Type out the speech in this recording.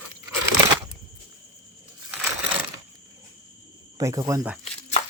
Paikakuan ba?